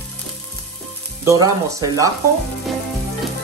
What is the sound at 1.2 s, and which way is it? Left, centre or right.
Speech, centre.